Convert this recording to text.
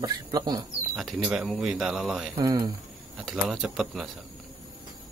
Plek no. Adine wekmu kuwi tak lolo ya. Adi lolo cepet, Mas.